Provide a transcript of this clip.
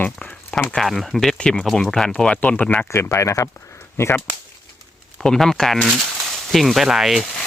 ทำการเด็ดถิ่มครับผมทุกท่านเพราะว่าต้นเพิ่นหนักเกินไปนะครับ นี่ครับ ผมทำการ ทิ้งไปหลาย